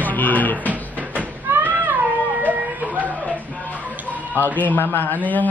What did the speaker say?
Gift. Okay, Mama, ano yung